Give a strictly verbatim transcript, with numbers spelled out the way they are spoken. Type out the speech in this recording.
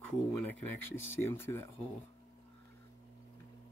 Cool when I can actually see them through that hole.